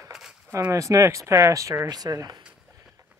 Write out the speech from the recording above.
On this next pasture, so.